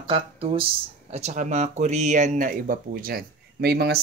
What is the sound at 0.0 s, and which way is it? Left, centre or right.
Speech, right.